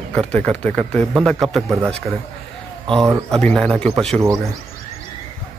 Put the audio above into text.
करते करते करते बंदा कब तक बर्दाश्त करे। और अभी नैना के ऊपर शुरू हो गए।